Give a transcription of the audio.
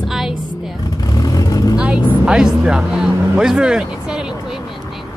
Aistė. Aistė. Aistė. Yeah. What is very? It's very Lithuanian name.